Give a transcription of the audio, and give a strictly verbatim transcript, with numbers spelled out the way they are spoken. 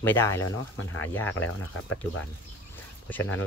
ไม่ได้แล้วเนาะมันหายากแล้วนะครับ ปัจจุบัน เพราะฉะนั้น